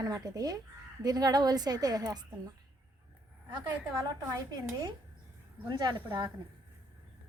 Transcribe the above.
అనమాట ఇది. దీన్ని కూడా ఒలిసి అయితే వేసేస్తున్నా. ఆకు అయితే వలవటం అయిపోయింది. గుంజాలి ఇప్పుడు ఆకుని.